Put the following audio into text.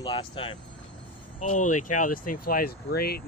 Last time. Holy cow, this thing flies great.